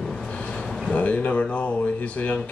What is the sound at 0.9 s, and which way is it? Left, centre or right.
Speech, left.